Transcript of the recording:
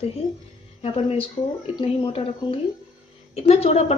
हैं। यहाँ पर मैं इसको इतना ही मोटा रखूँगी, इतना चौड़ा।